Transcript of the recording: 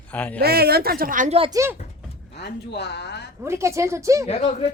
아니, 왜 연탄 저거 안 좋았지? 안 좋아. 우리 게 제일 좋지? 얘가 그래.